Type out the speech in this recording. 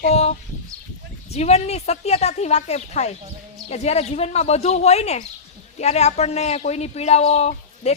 જીવનની સત્યતાથી વાકેફ થાય કે જ્યારે જીવનમાં બધું હોય ને ત્યારે આપણને કોઈની પીડાઓ.